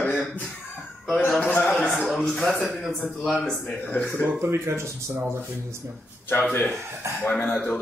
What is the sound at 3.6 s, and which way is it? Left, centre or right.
Speech, left.